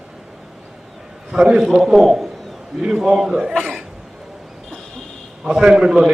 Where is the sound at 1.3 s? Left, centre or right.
Centre.